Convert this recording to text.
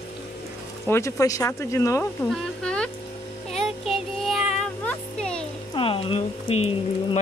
Hoje foi chato de novo? Aham. Eu queria você. Oh, meu filho.